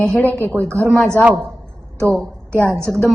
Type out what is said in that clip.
હેડે કે કોઈ ઘરમાં જાઓ તો ત્યાં જગદંબા.